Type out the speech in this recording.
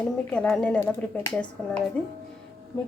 నేను ఎలా ప్రిపేర్ చేసుకున్నాను అది. మీకు.